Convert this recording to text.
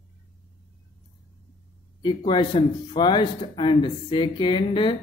Equation first and second.